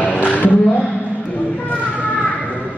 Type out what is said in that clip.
Kedua.